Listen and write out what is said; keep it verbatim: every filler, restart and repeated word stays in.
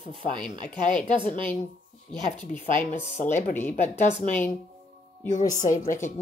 For fame, okay? It doesn't mean you have to be famous celebrity, but it does mean you'll receive recognition.